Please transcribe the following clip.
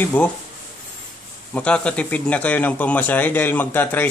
Cebu, makakatipid na kayo ng pamasahe dahil magta-tricycle.